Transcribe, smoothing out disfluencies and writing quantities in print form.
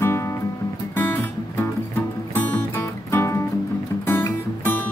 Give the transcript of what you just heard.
(no speech)